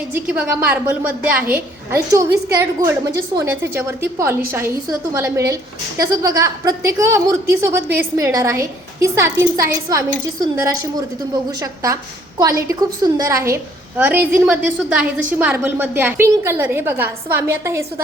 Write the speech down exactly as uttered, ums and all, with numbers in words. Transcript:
जी की बघा मार्बलमध्ये आहे आणि चोवीस कॅरेट गोल्ड म्हणजे सोन्याचं ह्याच्यावरती पॉलिश आहे. ही सुद्धा तुम्हाला मिळेल. त्यासोबत बघा, प्रत्येक मूर्तीसोबत बेस मिळणार आहे. ही सात इंच आहे. स्वामींची सुंदर अशी मूर्ती तुम्ही बघू शकता. क्वालिटी खूप सुंदर आहे. रेझिनमध्ये सुद्धा आहे, जशी मार्बलमध्ये आहे. पिंक कलर, हे बघा स्वामी आता हे सुद्धा.